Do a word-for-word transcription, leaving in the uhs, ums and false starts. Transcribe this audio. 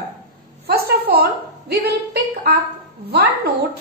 First of all, we will pick up one note.